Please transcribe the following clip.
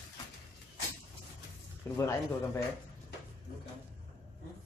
Vừa nãy em vừa cầm về.